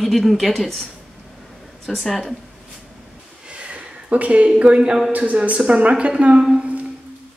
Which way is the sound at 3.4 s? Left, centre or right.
Right.